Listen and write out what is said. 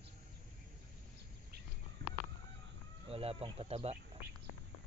Wala pang pataba.